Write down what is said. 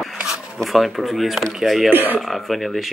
Vou falar em português porque aí a Vânia legenda.